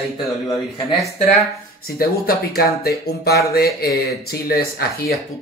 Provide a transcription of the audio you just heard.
Aceite de oliva virgen extra. Si te gusta picante, un par de chiles ajíes.